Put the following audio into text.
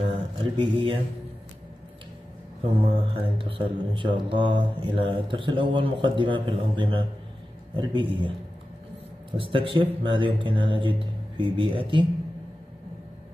البيئية، ثم حننتقل إن شاء الله إلى الدرس الأول، مقدمة في الأنظمة البيئية. استكشف ماذا يمكن أن أجد في بيئتي.